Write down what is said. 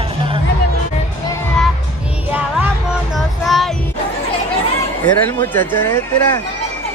Y ya vámonos ahí. Era el muchacho este, era.